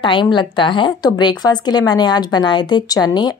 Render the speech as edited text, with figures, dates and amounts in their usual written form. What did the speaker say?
Time लगता है। तो ब्रेकफास्ट के लिए मैंने आज बनाए थे चने।